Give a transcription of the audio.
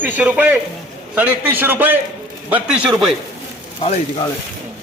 3100 रुपये, 3150 रुपये, 3200 रुपये. काळे काळे.